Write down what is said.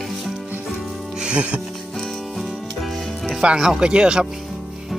แต่ฟางเฮาก็เยอะครับ